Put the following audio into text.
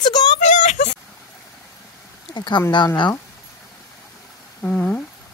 To go up here. I come down now.